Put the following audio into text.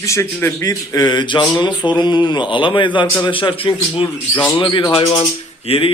Bir şekilde bir canlının sorumluluğunu alamayız arkadaşlar. Çünkü bu canlı bir hayvan yeri.